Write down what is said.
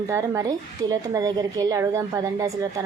ఉంటారు. మరి తిలోత్తమ దగ్గరికి వెళ్ళి అడుగుదాం పదండి, అసలు తన.